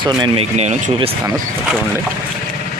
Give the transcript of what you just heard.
So నేను మీకు చూపిస్తాను. సో చూడండి.